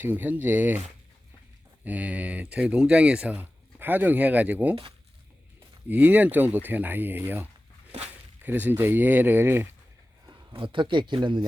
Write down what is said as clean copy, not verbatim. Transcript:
지금 현재 저희 농장에서 파종해 가지고 2년 정도 된 아이예요. 그래서 이제 얘를 어떻게 길렀느냐.